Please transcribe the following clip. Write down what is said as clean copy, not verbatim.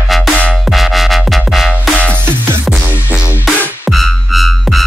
(no speech)